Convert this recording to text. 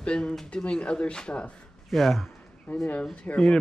Been doing other stuff. Yeah. I know, terrible. You need to